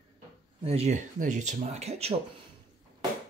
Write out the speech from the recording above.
There's your tomato ketchup.